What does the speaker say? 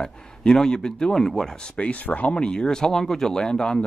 You know, you've been doing, what, space for how many years? How long ago did you land on